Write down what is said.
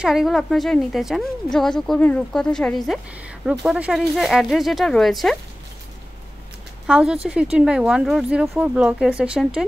শাড়িগুলো আপনারা যারা নিতে চান যোগাযোগ করবেন রূপকথা শাড়িজে। রূপকথা শাড়িজের অ্যাড্রেস যেটা রয়েছে, হাউস হচ্ছে 15/1 রোড 04 ব্লকের সেকশন 10।